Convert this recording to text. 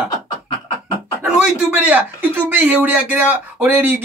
Na no itumbĩ rĩa itumbĩ ihĩu rĩa kĩrĩa ũrĩringi.